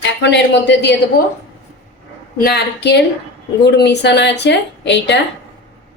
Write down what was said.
এখন এর মধ্যে দিয়ে দেবো নারকেল গুড় মিশানো আছে এইটা।